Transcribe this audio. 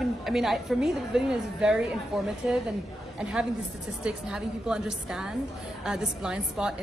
I mean, for me, the pavilion is very informative, and having these statistics and having people understand this blind spot.